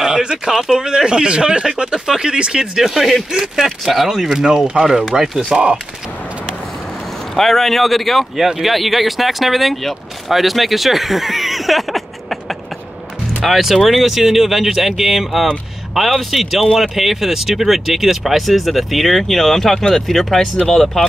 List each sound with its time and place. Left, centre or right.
0.0 s a sound: right
0.5 s speech: centre; by 2.6 s right
2.6 s speech: centre
4.3 s speech: centre
7.3 s speech: centre
13.5 s speech: centre